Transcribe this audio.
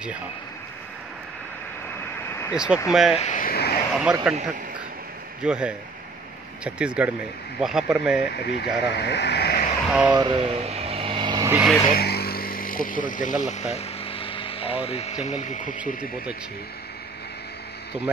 जी हाँ, इस वक्त मैं अमरकंटक जो है छत्तीसगढ़ में, वहाँ पर मैं अभी जा रहा हूँ। और बीच में बहुत खूबसूरत जंगल लगता है और इस जंगल की खूबसूरती बहुत अच्छी है। तो मैं।